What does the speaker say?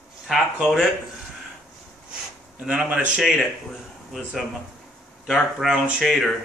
Top coat it, and then I'm going to shade it with some dark brown shader.